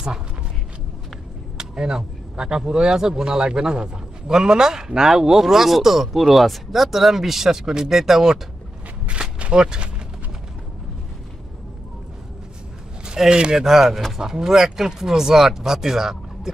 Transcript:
এই নাও, টাকা পুরোই আছে, গোনা লাগবে না চাচা। গনবো না? না, ও পুরো আছে তো? পুরো আছে। যা, তোরা আমি বিশ্বাস করি। দে তা, ওঠ ওঠ। এই নে ধর, পুরো একদম পুরো জট ভাতিজা। তুই।